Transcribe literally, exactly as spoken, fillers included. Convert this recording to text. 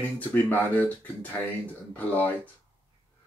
To be mannered, contained and polite.